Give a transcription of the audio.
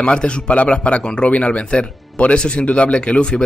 Además de sus palabras para con Robin al vencer. Por eso es indudable que Luffy.